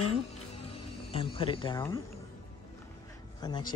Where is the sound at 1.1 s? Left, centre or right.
Centre.